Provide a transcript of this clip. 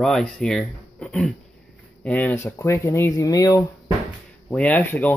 Rice here. And it's a quick and easy meal. We actually gonna